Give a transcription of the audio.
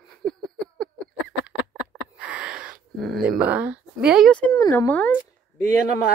Di ba? Bi, ayusin mo naman. Biya na.